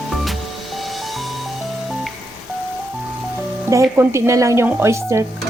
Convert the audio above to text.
Dahil konti na lang yung oyster.